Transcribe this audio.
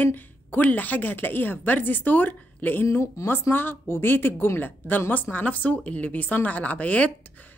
كل حاجة هتلاقيها في بردي ستور، لأنه مصنع وبيت الجملة، ده المصنع نفسه اللي بيصنع العبايات.